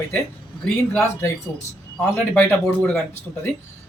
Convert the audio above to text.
అయితే green grass dry fruits already బయట board కూడా కనిపిస్తుంటుంది.